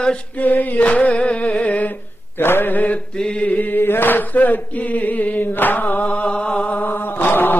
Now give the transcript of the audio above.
रश्क ये कहती है सकीना।